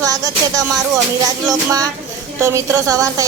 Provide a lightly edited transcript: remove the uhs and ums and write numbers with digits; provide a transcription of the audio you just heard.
સ્વાગત છે તમારું અમીરાજ બ્લોગમાં. તો મિત્રો, સવાર થઈ.